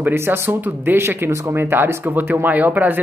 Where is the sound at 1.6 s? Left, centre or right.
Right.